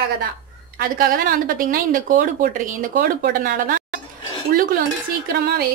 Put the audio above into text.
அதுக்காக தான் நான் வந்து பார்த்தீங்கன்னா இந்த கோடு போட்டிருக்கேன். இந்த கோடு போட்டனால தான் உள்ளுக்குள்ளே வந்து சீக்கிரமாக.